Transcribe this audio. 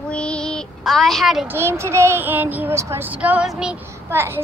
I had a game today and he was supposed to go with me, but his